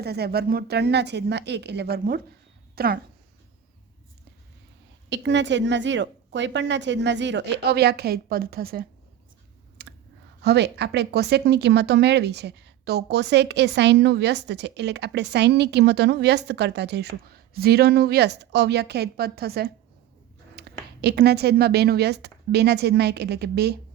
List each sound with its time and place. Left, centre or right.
0.0 s speech: right
5.0 s a woman's voice: right
9.8 s clicking: right
10.4 s speech: right